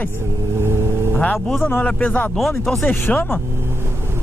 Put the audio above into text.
A Hayabusa não, ela é pesadona, então você chama.